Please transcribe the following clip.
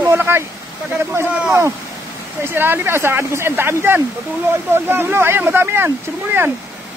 Mo, lakay. Sagad mo, sagad mo. Sa ilalim, sabi ko sa ang dami dyan. Patulo, idol. Dulo, ayan, madami yan. Sirmulo yan.